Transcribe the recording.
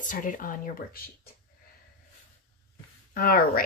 Started on your worksheet. All right.